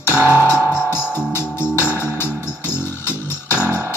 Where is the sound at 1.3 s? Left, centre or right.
Left.